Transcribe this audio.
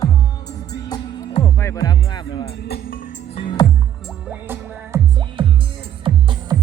โอ้ ไฟประดับงามเลยว่ะ.